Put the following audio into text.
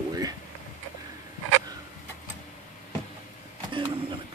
Away. And I'm going to